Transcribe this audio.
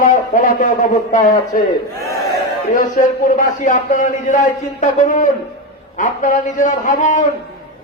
পলাতক অবস্থায় আছে। প্রিয় শেরপুরবাসী, আপনারা নিজেরাই চিন্তা করুন, আপনারা নিজেরা ভাবুন।